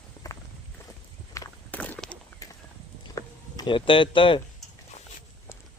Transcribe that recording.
येतोय येतोय.